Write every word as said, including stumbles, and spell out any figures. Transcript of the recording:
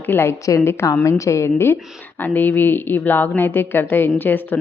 Like చేయండి, comment చేయండి. And ఇవి ఈ వ్లాగ్ని అయితే ఇక్కడితో ఎండ్ చేస్తున్నాను.